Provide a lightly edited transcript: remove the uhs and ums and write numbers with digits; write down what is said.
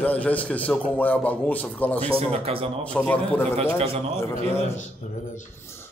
Já esqueceu como é a bagunça, ficou lá só no, Conhecendo a Casa Nova aqui, né? só no ar puro, é verdade? Já tá de casa nova É aqui, né? verdade. É verdade.